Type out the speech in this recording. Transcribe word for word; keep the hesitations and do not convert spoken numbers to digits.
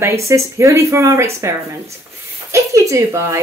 Basis purely for our experiment. If you do buy